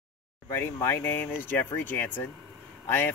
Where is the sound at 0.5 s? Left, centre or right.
Left.